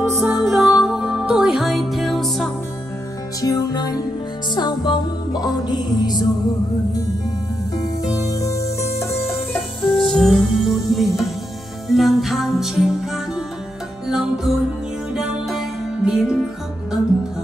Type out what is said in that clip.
Dáng đó tôi hay theo sau, chiều nay sao bóng bỏ đi rồi. Giờ một mình lang thang trên cát, lòng tôi như đang nghe biển khóc âm thầm.